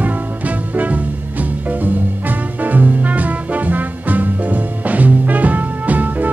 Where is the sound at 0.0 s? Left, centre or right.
Right.